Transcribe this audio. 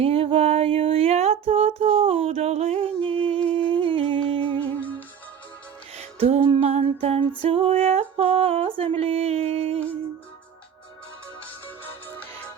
Співаю я тут у долині, туман танцює по землі.